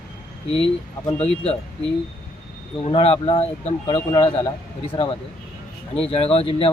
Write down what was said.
की आपण बघितलं की जो उन्हाळा आपला एकदम कडक उन्हाळा झाला परिसरामध्ये आणि जळगाव जिल्ह्या.